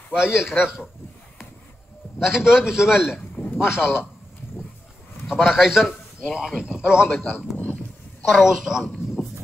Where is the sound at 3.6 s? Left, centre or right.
Left.